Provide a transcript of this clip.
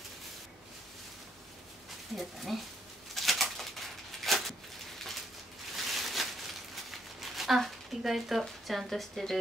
やったね。あ、意外とちゃんとしてる。